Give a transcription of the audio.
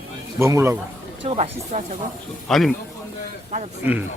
뭐 먹으려고? 저거 맛있어, 저거? 아니, 맛없어. 음.